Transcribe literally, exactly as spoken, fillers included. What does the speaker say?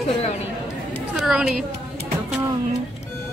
Twitteroni. Twitteroni.